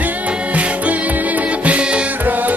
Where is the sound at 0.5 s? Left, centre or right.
Right.